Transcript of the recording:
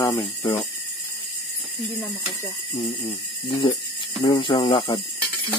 Namin, pero Hindi na makasya. Hindi. Meron silang lakad.